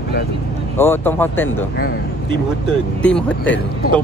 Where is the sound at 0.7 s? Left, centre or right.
Centre.